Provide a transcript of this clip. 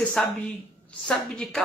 sabe de